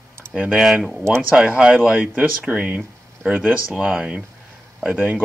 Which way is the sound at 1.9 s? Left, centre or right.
Right.